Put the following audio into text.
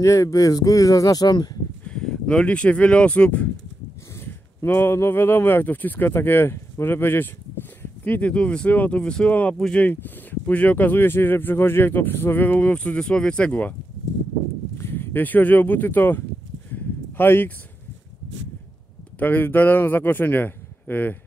Nie, z góry zaznaczam, na OLX-ie wiele osób, no wiadomo, jak to wciska takie, można powiedzieć, kity, tu wysyłam, tu wysyłam, a później okazuje się, że przychodzi, jak to przysłowiowo mówiąc w cudzysłowie, cegła. Jeśli chodzi o buty, to HX, tak dodam na zakończenie.